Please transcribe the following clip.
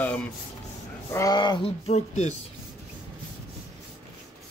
Who broke this?